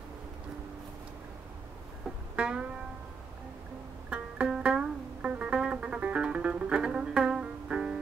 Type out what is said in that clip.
(no speech)